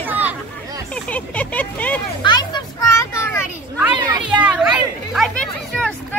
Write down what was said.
I subscribed already. I already have. I've been since.